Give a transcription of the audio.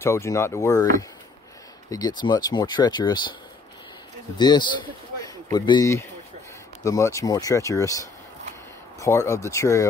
Told you not to worry. It gets much more treacherous. This would be the much more treacherous part of the trail.